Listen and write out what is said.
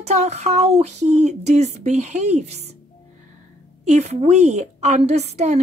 How he disbehaves, if we understand